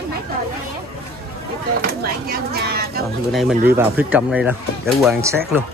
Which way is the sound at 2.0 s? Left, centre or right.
Right.